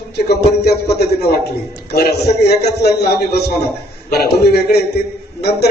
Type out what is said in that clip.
तुमची कंपनी त्याच पद्धतीने वाटली, कारण सगळे एकाच लाईनला आम्ही बसवणार, तुम्ही वेगळे ते नंतर.